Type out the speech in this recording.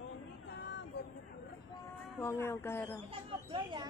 Wonge akeh.